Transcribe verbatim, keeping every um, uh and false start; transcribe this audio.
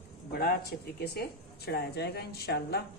बड़ा अच्छे तरीके से चढ़ाया जाएगा इंशाल्लाह।